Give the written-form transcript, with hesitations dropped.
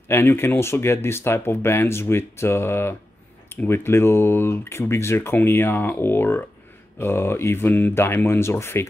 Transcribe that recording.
And you can also get this type of bands with little cubic zirconia or even diamonds or fake.